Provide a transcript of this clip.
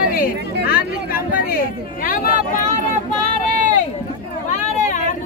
650. ஏமா பாரு பாரு பாரு.